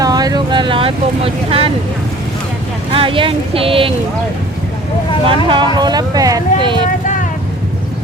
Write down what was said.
100ลูกละ100โปรโมชั่น อ้าวแย่งชิง หมอนทองโลละ80